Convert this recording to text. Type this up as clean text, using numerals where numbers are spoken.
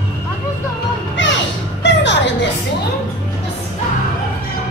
I just don't like. Hey, they're not in this scene. The star of